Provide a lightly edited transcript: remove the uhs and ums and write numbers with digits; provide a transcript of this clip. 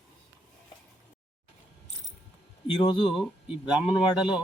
ఈరోజు ఈ బ్రాహ్మణవాడలో.